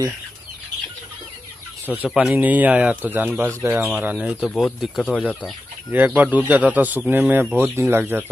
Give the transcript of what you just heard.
सोचो पानी नहीं आया तो जान बच गया हमारा, नहीं तो बहुत दिक्कत हो जाता। ये एक बार डूब जाता था, सूखने में बहुत दिन लग जाता।